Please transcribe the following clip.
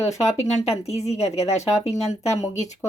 Shopping అంటే అంత easy కాదు కదా. షాపింగ్ అంతా ముగించుకొని.